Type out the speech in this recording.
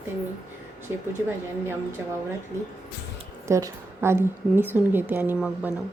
त्यांनी शेपूची भाजी आणली आमच्या वावरातली. तर आधी निसून घेते आणि मग बनवते.